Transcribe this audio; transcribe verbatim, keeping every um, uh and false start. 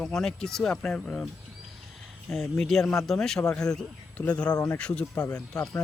অনেক কিছু আপনার মিডিয়ার মাধ্যমে সবার কাছে তুলে ধরার অনেক সুযোগ পাবেন। তো আপনার।